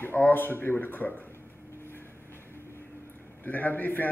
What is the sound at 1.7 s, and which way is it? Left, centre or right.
Vehicle, left.